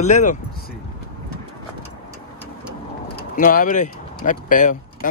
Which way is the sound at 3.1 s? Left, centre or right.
Left.